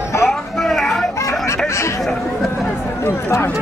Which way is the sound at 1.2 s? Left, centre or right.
Left.